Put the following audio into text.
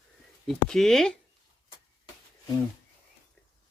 İki.